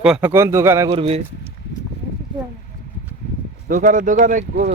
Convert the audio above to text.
কোন দোকানে করবি? দোকানে দোকানে।